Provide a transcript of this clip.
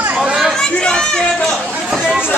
Do not stand up.